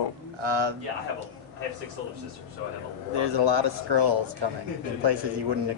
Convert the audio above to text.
Yeah, I have six older sisters, so I have a lot. There's a lot of scrolls coming in places you wouldn't.